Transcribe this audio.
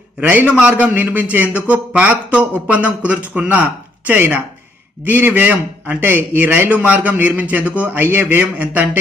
రైలు మార్గం నిర్మించేందుకు పాక్తో ఒప్పందం కుదుర్చుకున్న చైనా. దీని వ్యయం అంటే ఈ రైలు మార్గం నిర్మించేందుకు అయ్యే వ్యయం ఎంత అంటే